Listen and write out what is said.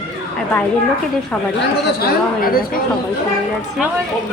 আর বাইরের লোকেদের সবারই প্রসাদ দেওয়া হয়ে গেছে, সবাই চলে গেছে।